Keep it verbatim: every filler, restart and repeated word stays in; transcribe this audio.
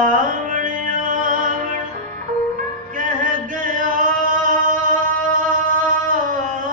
आवण आवण कह गया।